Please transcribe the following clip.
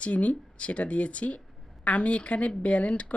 চিনি সেটা দিয়েছি। আমি এখানে ব্লেন্ড।